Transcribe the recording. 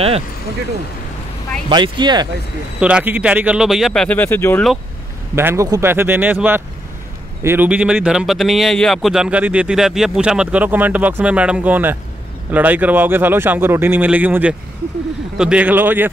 22 की है। तो राखी की तैयारी कर लो भैया, पैसे वैसे जोड़ लो, बहन को खूब पैसे देने हैं इस बार। ये रूबी जी मेरी धर्मपत्नी है, ये आपको जानकारी देती रहती है, पूछा मत करो कमेंट बॉक्स में मैडम कौन है, लड़ाई करवाओगे सालो, शाम को रोटी नहीं मिलेगी मुझे। तो देख लो ये।